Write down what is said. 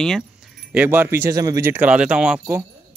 है। एक बार पीछे से मैं विजिट करा देता हूँ आपको।